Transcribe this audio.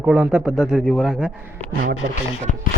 ಕೊಳ್ಳುವಂಥ ಪದ್ಧತಿ ಐತಿ ಊರಾಗ. ನಾವು ಒಟ್ಟು ಬರ್ಕೊಳ್ಳುವಂಥ.